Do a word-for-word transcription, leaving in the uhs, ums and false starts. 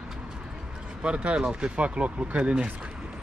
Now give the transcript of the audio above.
Partea aia îi fac loc lui Călinescu.